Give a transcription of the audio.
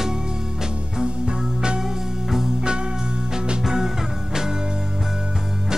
(no speech)